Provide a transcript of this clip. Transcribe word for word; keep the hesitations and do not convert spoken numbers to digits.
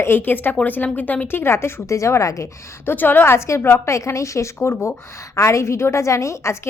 এই কেসটা করেছিলাম কিন্তু আমি ঠিক রাতে শুতে যাওয়ার আগে। তো চলো আজকের ব্লগটা এখানেই শেষ করব। আর এই ভিডিওটা জানি আজকে।